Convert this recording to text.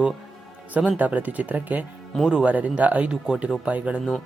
ಸಮಂತಾ ಪ್ರತಿ ಚಿತ್ರಕ್ಕೆ 3.5ರಿಂದ 5 ಕೋಟಿ ರೂಪಾಯಿಗಳನ್ನು.